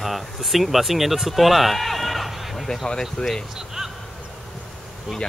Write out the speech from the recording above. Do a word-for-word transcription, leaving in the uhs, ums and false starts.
啊，新把新年都吃多了。我等下我再吃诶，不一样。